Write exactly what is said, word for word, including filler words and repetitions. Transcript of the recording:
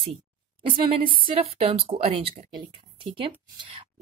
C. इसमें मैंने सिर्फ टर्म्स को अरेंज करके लिखा है, ठीक है।